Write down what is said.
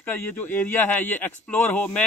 का ये जो एरिया है ये एक्सप्लोर हो। मैं।